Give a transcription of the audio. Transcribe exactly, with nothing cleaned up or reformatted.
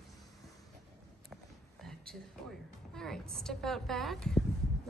Back to the foyer. All right, step out back.